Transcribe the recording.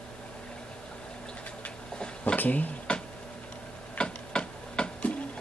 Okay.